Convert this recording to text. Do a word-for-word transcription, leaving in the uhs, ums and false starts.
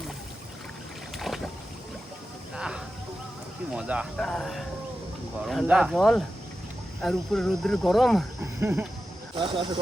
কি মজা, গরম ঠান্ডা জল আর উপরে রোদ্রের গরম।